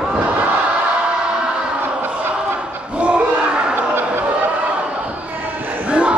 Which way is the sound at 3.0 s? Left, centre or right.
Right.